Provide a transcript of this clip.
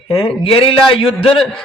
ગેરીલા યુદ્ધ.